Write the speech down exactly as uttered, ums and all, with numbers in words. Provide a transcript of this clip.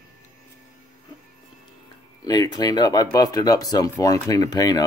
Need it cleaned up. I buffed it up some for him, cleaned the paint up.